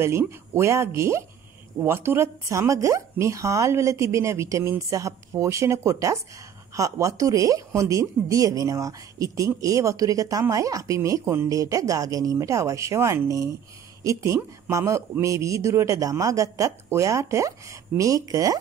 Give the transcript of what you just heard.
වලින් ඔයාගේ වතුරත් සමග මේ හාල් වල තිබෙන විටමින් සහ පෝෂණ කොටස් වතුරේ හොඳින් දිය වෙනවා. ඉතින් ඒ වතුර එක තමයි අපි මේ කොණ්ඩේට ගා ගැනීමට අවශ්‍ය වන්නේ. ඉතින් මම මේ වීදුරුවට දමා ගත්තත් ඔයාට මේක.